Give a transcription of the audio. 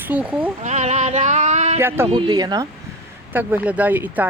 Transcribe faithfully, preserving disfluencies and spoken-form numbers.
Сухо, п'ята година. Так виглядає Італія.